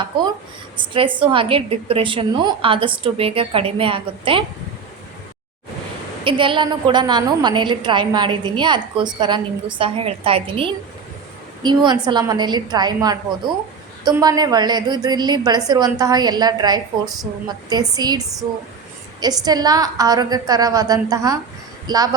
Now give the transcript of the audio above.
ಸಾಕು, ಸ್ಟ್ರೆಸ್ಸು ಹಾಗೆ ಡಿಪ್ರೆಷನ್ನು ಆದಷ್ಟು ಬೇಗ ಕಡಿಮೆ ಆಗುತ್ತೆ. ಇದೆಲ್ಲನೂ ಕೂಡ ನಾನು ಮನೆಯಲ್ಲಿ ಟ್ರೈ ಮಾಡಿದ್ದೀನಿ, ಅದಕ್ಕೋಸ್ಕರ ನಿಮಗೂ ಸಹ ಹೇಳ್ತಾ ಇದ್ದೀನಿ. ನೀವು ಒಂದ್ಸಲ ಮನೆಯಲ್ಲಿ ಟ್ರೈ ಮಾಡ್ಬೋದು, ತುಂಬಾ ಒಳ್ಳೆಯದು. ಇದರಲ್ಲಿ ಬಳಸಿರುವಂತಹ ಎಲ್ಲ ಡ್ರೈ ಫ್ರೂಟ್ಸು ಮತ್ತು ಸೀಡ್ಸು ಎಷ್ಟೆಲ್ಲ ಆರೋಗ್ಯಕರವಾದಂತಹ ಲಾಭ.